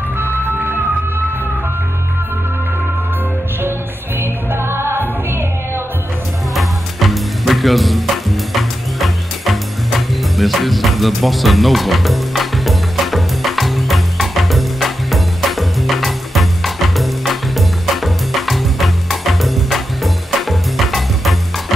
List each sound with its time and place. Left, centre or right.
4.2 s music: right
6.5 s music: centre